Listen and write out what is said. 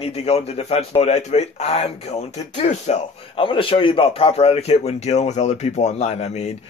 Need to go into defense mode, activate, I'm going to do so. I'm going to show you about proper etiquette when dealing with other people online. I mean,